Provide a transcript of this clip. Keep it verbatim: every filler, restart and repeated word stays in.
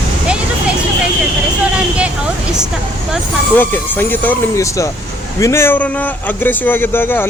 ಏನಿದ್ರು face to face ಹೇಳ್ತಾರೆ. So ನನಗೆ ಅವ್ರು ಇಷ್ಟ ಪರ್ಸ್ನಲ್. ಓಕೆ, ಸಂಗೀತ ಅವ್ರು ನಿಮ್ಗೆ ಇಷ್ಟ. ವಿನಯ್ ಅವರನ್ನ ಅಗ್ರೆಸಿವ್ ಆಗಿದ್ದಾಗ.